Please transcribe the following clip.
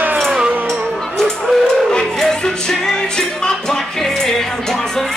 I guess the change in my pocket wasn't.